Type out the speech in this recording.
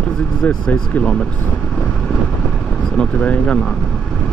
216 quilômetros, se eu não estiver enganado.